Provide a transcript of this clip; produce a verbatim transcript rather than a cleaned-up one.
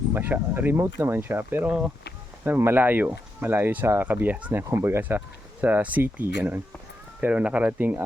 Masya, remote naman siya, pero malayo, malayo sa kabihasnan, kumbaga sa sa city, ganun. Pero nakarating.